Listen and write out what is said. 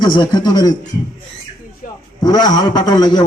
গেছে খেতি বাড়িত পুরা হাল পাটল লাগিয়ে।